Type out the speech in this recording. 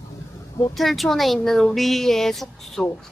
모텔촌에 있는 우리의 숙소.